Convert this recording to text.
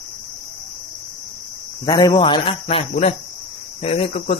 Ra đây bố hỏi đã. Này, bố đây. Thế cô.